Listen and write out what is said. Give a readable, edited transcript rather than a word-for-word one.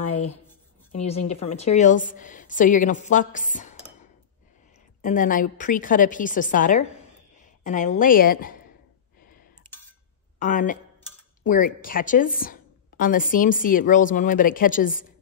I am using different materials. So you're gonna flux, and then I pre-cut a piece of solder and I lay it on where it catches on the seam. See, it rolls one way, but it catches.